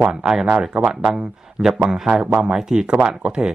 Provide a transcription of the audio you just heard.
Khoản iCloud để các bạn đăng nhập bằng hai hoặc ba máy thì các bạn có thể.